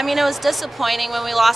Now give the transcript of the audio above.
I mean, it was disappointing when we lost.